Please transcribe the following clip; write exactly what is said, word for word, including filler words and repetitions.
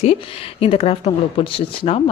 இந்த கிராஃப்ட் உங்களுக்கு பிடிச்சிருச்சுன்னா.